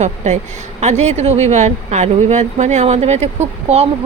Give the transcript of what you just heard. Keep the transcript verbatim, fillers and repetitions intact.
সবটাই। আর যেহেতু রবিবার, আর রবিবার মানে আমাদের বাড়িতে খুব কম।